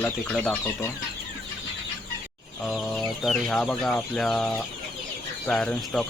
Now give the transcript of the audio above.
तिकडे दाखवतो. तर ह्या बघा आपल्या पॅरेंट स्टॉक.